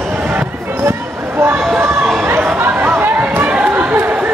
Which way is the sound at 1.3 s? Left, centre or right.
Right.